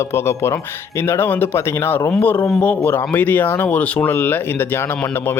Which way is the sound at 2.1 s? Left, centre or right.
Left.